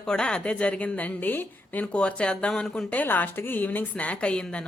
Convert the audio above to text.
కూడా అదే జరిగిందండి. నేను కూర చేద్దాం అనుకుంటే లాస్ట్కి ఈవినింగ్ స్నాక్ అయ్యిందనమాట.